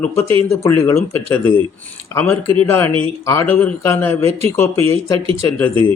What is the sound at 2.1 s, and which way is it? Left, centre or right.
Speech, centre.